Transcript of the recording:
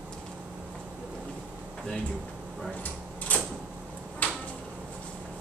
Thank you. Bye.